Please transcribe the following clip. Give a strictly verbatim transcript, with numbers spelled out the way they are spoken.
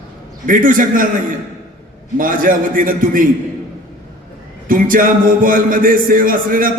भेटू शकणार नाहीये. माझ्या वतीनं तुम्ही तुमच्या मोबाईलमध्ये सेव्ह असलेल्या.